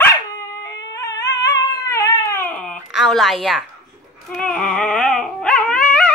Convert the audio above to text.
เอาอะไรอ่ะ